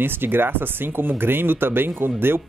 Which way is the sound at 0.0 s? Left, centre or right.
Right.